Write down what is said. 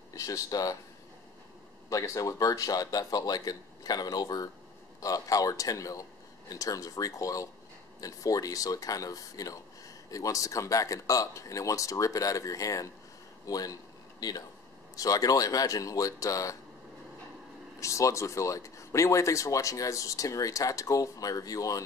It's just, like I said, with birdshot, that felt like a kind of an overpowered 10 mil in terms of recoil and 40, so it kind of, you know, it wants to come back and up, and it wants to rip it out of your hand when, you know. So I can only imagine what slugs would feel like. But anyway, thanks for watching, guys. This was Timmy Ray Tactical, my review on